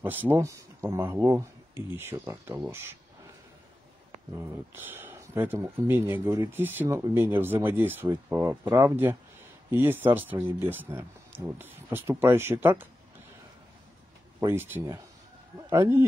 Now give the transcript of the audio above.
Спасло, помогло и еще как-то ложь. Вот. Поэтому умение говорить истину, умение взаимодействовать по правде и есть Царство Небесное. Вот. Поступающие так, поистине, они